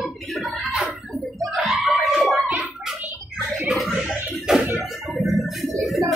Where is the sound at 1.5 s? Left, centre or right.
Centre.